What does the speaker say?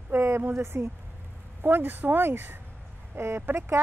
Vamos dizer assim, condições precárias.